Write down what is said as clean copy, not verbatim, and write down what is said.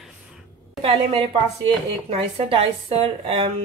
पहले मेरे पास ये एक नाइसर डाइसर।